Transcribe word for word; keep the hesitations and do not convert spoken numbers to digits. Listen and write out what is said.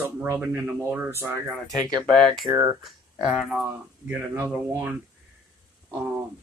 Something rubbing in the motor, so I gotta take it back here and uh, get another one. Um,